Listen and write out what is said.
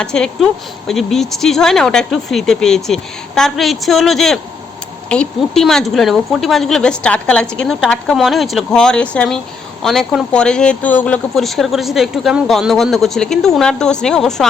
মাছের একটু ওই যে বীজ টিজ হয় না, ওটা একটু ফ্রিতে পেয়েছি। তারপরে ইচ্ছে হলো যে এই পুঁটি মাছগুলো নেবো। পুঁটি মাছগুলো বেশ টাটকা লাগছে, কিন্তু টাটকা মনে হয়েছিল। ঘর এসে আমি অনেকক্ষণ পরে যেহেতু ওগুলোকে পরিষ্কার করেছি, তো একটু কেমন গন্ধ গন্ধ করছিল, কিন্তু উনার দোষ নেই অবশ্য।